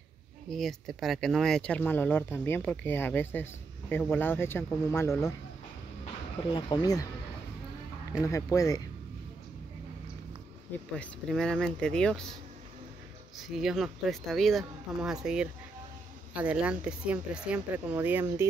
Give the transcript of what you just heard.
Y para que no vaya a echar mal olor también, porque a veces esos volados echan como mal olor por la comida, que no se puede. Y pues primeramente Dios, si Dios nos presta vida, vamos a seguir adelante siempre, siempre, como día.